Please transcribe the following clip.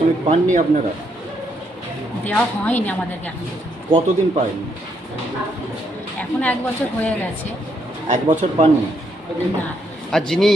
পাননি আপনারা? দেওয়া হয়নি আমাদেরকে এখন পর্যন্ত। কতদিন পাননি? এখন এক বছর হয়ে গেছে। এক বছর পাননি? না। আর যিনি